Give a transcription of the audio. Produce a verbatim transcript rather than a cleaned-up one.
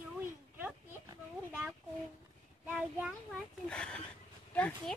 Vui, rớt dép luôn, đau cu, đau giá quá, xin rớt dép